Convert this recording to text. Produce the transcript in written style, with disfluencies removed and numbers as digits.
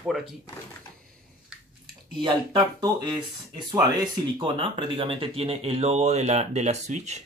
Por aquí. Y al tacto es suave, es silicona. Prácticamente tiene el logo de la Switch.